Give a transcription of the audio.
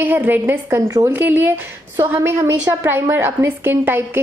है redness control के लिए। सो हमें हमेशा प्राइमर अपने स्किन टाइप के